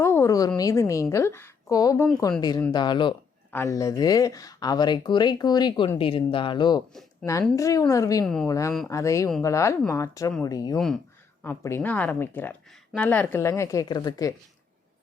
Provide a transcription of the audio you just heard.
ஒருவர் மீது நீங்கள் கோபம் கொண்டிருந்தாலோ அல்லது அவரை குறை கூறி கொண்டிருந்தாலோ நன்றி உணர்வின் மூலம் அதை உங்களால் மாற்ற முடியும் அப்படின்னு ஆரம்பிக்கிறார். நல்லா இருக்குல்லங்க கேட்குறதுக்கு.